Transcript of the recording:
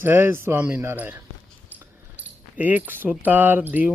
જય સ્વામિનારાયણ. એક સુતાર દીવ.